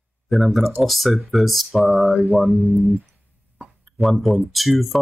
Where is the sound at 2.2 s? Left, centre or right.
Centre.